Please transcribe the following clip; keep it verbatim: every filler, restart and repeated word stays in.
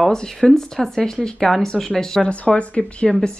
Aus. Ich finde es tatsächlich gar nicht so schlecht, weil das Holz gibt hier ein bisschen